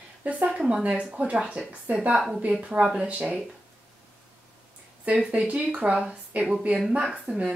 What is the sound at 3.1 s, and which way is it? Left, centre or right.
Speech, right.